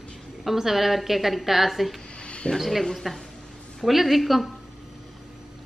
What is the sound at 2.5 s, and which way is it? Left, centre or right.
Speech, centre.